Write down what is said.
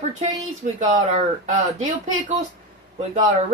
Pepperoncinis, we got our dill pickles, we got our